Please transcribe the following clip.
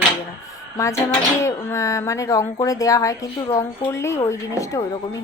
লাগে না। মাঝে মাঝে মানে রং করে দেওয়া হয়, কিন্তু রং করলেই ওই জিনিসটা ওই রকমই।